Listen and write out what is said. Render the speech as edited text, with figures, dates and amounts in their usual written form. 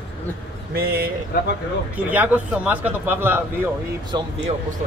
Με Κυριάκος Ψωμάς κάτω παύλα 2 ή Ψωμ 2, πώς το